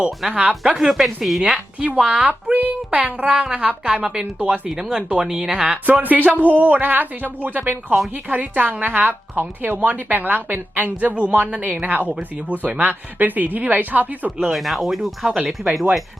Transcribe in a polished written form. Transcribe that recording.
นะครับ ก็คือเป็นสีเนี้ยที่ว้าปริ้งแปลงร่างนะครับ กลายมาเป็นตัวสีน้ำเงินตัวนี้นะฮะ ส่วนสีชมพูนะครับสีชมพูจะเป็นของฮิคาริจังนะครับ ของเทลมอนที่แปลงร่างเป็นแองเจลวูมอนนั่นเองนะฮะโอ้โหเป็นสีชมพูสวยมาก เป็นสีที่พี่ไบร์ทชอบที่สุดเลยนะ โอ้ยดูเข้ากับเล็บพี่ไบร์ทด้วย